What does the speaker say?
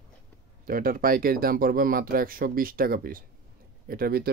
তো এটার পাইকারি দাম পড়বে মাত্র 120 টাকা পিস। এটার ভিতরে।